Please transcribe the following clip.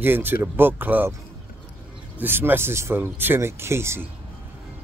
Get into the book club. This message for Lieutenant Casey.